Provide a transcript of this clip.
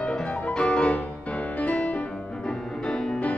(no speech)